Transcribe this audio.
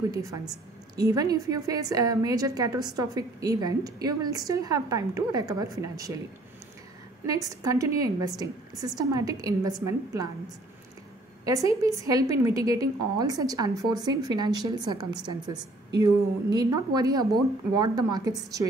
Equity funds. Even if you face a major catastrophic event, you will still have time to recover financially. Next, continue investing. Systematic investment plans. SIPs help in mitigating all such unforeseen financial circumstances. You need not worry about what the market situation.